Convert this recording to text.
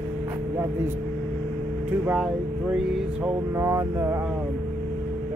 We got these 2x3s holding on the